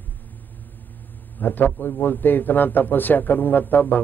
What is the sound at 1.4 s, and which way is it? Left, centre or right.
A man's voice, left.